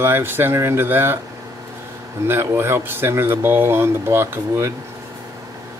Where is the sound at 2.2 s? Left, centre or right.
Right.